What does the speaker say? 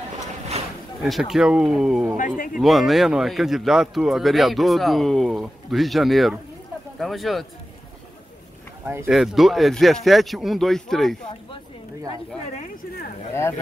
Esse aqui é o Luan Leno, é candidato a vereador do Rio de Janeiro. Tamo junto. É 17123. Obrigado. Diferente, né?